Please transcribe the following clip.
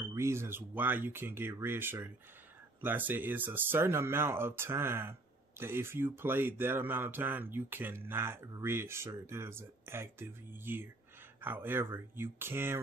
Reasons why you can get redshirted. Like I said, it's a certain amount of time that if you played that amount of time, you cannot redshirt. That is an active year. However, you can